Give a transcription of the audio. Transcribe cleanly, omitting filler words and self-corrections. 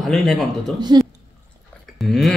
ভালোই লাগে অন্তত।